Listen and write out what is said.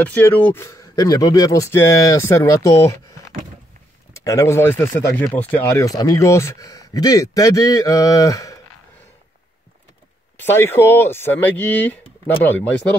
Nepřijedu, je mě blbě, prostě seru na to. Neozvali jste se, takže prostě adios amigos. Kdy tedy Psycho se Maggie nabrali Meissner.